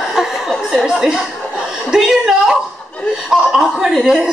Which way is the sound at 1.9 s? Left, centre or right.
Centre.